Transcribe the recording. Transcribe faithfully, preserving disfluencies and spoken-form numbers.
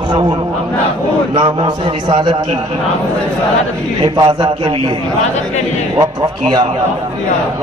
खून नामूस रिसालत की हिफाजत के लिए वक्फ किया।